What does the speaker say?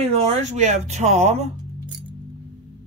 In orange, we have Tom.